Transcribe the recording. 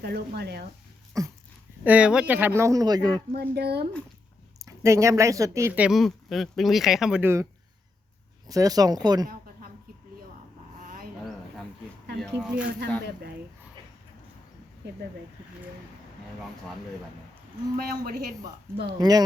ก็ลบมาแล้ว เออ ว่าจะทำน้องหัวอยู่ เหมือนเดิม แต่ยามไลฟ์สดตี้เต็ม เออ ไม่มีใครเข้ามาดู เสือสองคน เจ้าก็ทำคลิปเรียวเอาไป เออ ทำคลิป ทำคลิปเรียว ทำแบบใด เฮ็ดแบบใดคลิปเรียว ให้ลองสอนเลยบัดนี้ แม่ยังบ่ได้เฮ็ดบ่ บ่ ยัง